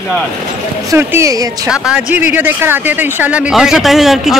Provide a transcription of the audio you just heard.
सुरती है ये। अच्छा, आप आज ही वीडियो देखकर आते हैं तो इंशाल्लाह मिल और 27,000 की।